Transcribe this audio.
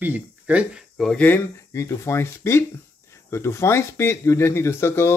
Okay, so again, you need to find speed. So to find speed, you just need to circle.